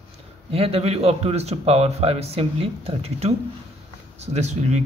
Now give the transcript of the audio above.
Here the value of 2 raised to power 5 is simply 32. So this will be